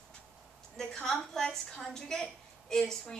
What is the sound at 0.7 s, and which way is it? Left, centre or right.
A woman's voice, centre.